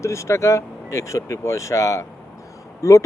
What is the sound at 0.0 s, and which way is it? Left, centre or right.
Speech, left.